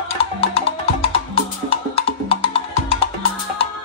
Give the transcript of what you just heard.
(no speech)